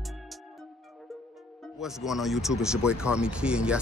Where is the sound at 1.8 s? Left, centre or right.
Centre.